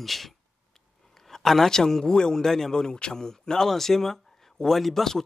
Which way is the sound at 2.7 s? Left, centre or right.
Left.